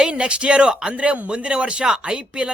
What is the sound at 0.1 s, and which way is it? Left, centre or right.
Speech, right.